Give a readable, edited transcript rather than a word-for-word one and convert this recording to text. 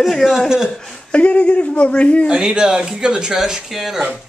Hang on. I got to get it from over here. I need, can you grab the trash can or a